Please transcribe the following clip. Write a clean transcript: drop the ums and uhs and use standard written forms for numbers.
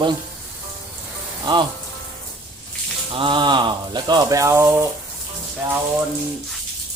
บิ้ง เอา อ้าวแล้วก็ไปเอา